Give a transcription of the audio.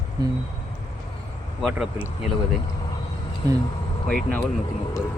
Water apple 70. White novel 130.